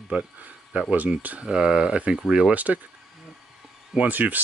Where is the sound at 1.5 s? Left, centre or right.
Centre; by 2.8 s right.